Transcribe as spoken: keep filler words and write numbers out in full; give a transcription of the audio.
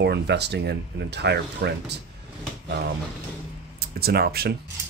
Or investing in an entire print. Um, it's an option.